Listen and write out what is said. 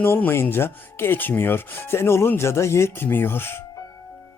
Olmayınca geçmiyor, sen olunca da yetmiyor.